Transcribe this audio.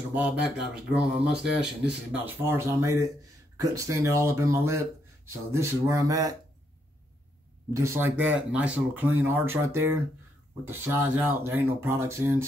A while back, I was growing my mustache, and this is about as far as I made it. Couldn't stand it all up in my lip. So this is where I'm at. Just like that. Nice little clean arch right there with the sides out. There ain't no products in.